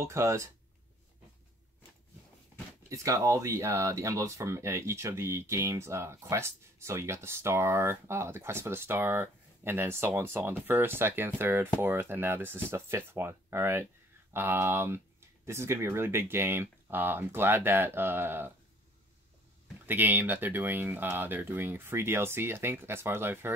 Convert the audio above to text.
Because it's got all the emblems from each of the game's quests. So you got the star, the quest for the star, and then so on, so on. The first, second, third, fourth, and now this is the fifth one. All right. This is going to be a really big game. I'm glad that the game that they're doing free DLC, I think, as far as I've heard.